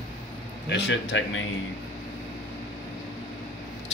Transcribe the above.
It shouldn't take me.